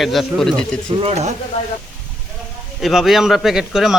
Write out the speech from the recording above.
প্যাকেটজাত করে দিতেছি। এভাবেই আমরা প্যাকেট করে।